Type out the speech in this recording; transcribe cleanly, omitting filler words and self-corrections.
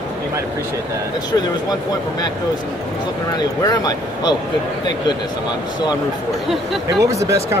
You might appreciate that. That's true. There was one point where Matt goes and he's looking around and he goes, "Where am I? Oh, good. Thank goodness, I'm still on Route 40. Hey, what was the best